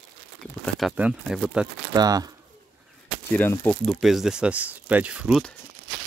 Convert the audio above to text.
Eu vou estar catando, aí vou tá tirando um pouco do peso dessas pés de fruta.